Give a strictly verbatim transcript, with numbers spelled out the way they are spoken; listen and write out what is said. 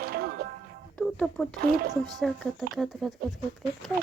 Тут потрібно всяке таке, таке, таке, таке, таке, таке.